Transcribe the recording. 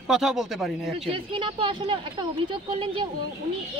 কথা বলতে পারি না অ্যাকচুয়ালি। জেসমিন আপু আসলে একটা অভিযোগ করলেন যে উনি।